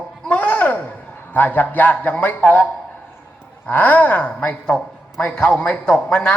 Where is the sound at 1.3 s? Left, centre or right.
Left.